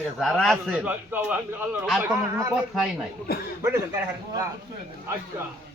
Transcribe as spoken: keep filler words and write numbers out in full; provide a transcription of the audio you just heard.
যারা আছেন আর কোনো কোনো কথাই নাই। আচ্ছা।